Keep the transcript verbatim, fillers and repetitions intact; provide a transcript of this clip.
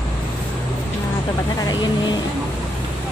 Nah, tempatnya kayak gini.